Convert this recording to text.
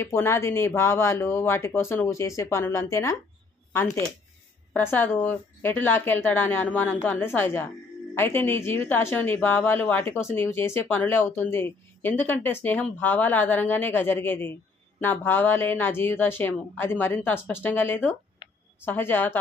పునాది నీ భావాలు, వాటి కోసం నువ్వు చేసే పనులు, అంతేనా? అంతే. ప్రసాదు ఎటు లాక్కెళ్తాడా అనే అనుమానంతో అన్నది సహజ. అయితే నీ జీవితాశయం నీ భావాలు, వాటి కోసం నీవు చేసే పనులే అవుతుంది. ఎందుకంటే స్నేహం భావాల ఆధారంగానేగా జరిగేది. నా భావాలే నా జీవితాశయము. అది మరింత అస్పష్టంగా లేదు? సహజ.